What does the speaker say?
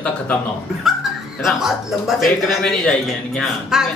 तक खत्म ना हो, है ना? लंबा फेंकने में नहीं जाएगी यानी कि। हाँ।